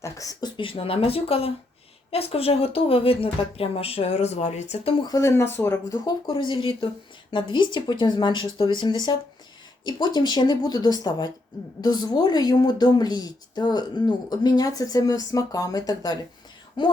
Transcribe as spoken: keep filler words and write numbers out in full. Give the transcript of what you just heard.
Так, успішно намазюкала. М'яско вже готове, видно, так прямо аж розвалюється. Тому хвилин на сорок в духовку розігріту, на двісті, потім зменшу сто вісімдесят. І потім ще не буду доставати. Дозволю йому домліть, до, ну, обмінятися цими смаками і так далі.